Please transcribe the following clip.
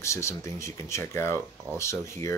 To some things you can check out also here.